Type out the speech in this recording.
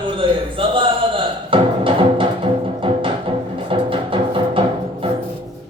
Buradayım. Sabaha kadar.